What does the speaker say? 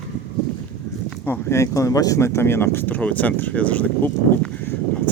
О, я ніколи не бачив, навіть там є напис "торговий центр". Я завжди клуб, клуб. А.